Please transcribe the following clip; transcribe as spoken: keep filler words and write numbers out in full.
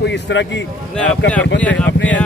कोई इस तरह की आपका प्रबंध है अपने?